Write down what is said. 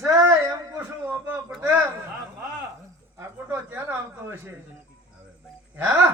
છે એમ કહું છું ઓબા પટેલ, આ કોટો ચેન આવતો હશે? હા.